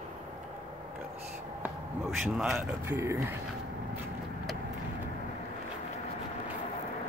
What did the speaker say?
Got this motion light up here.